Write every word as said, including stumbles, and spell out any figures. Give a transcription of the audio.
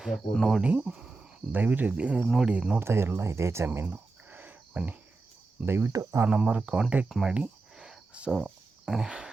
ನೋಡಿ, ದಯವಿಟ್ಟು ನೋಡಿ, ನೋಡ್ತಾ ಇರಲ್ಲ, ಇದೇ ಜಮೀನು. ಬನ್ನಿ, ದಯವಿಟ್ಟು ಆ ನಂಬರ್ ಕಾಂಟ್ಯಾಕ್ಟ್ ಮಾಡಿ. ಸೊ.